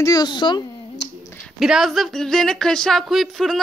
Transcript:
Ne diyorsun? Biraz da üzerine kaşar koyup fırına.